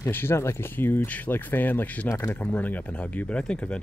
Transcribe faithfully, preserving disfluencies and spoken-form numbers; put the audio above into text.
You know, she's not like a huge like fan, like she's not gonna come running up and hug you, but I think eventually.